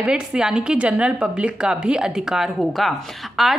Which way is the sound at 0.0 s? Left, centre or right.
Centre.